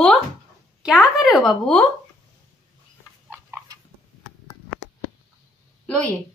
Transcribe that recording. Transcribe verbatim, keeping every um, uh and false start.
क्या कर रहे हो बाबू? लो ये।